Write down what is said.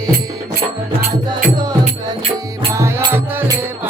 नाचतो अंगणी पायातले.